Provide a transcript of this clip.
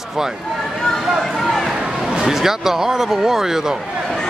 Fight. He's got the heart of a warrior, though.